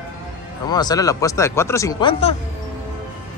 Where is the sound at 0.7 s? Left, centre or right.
Centre.